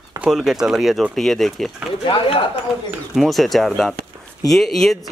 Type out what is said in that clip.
खोल के चल रही है जोटी, ये देखिए मुंह से चार दांत। ये।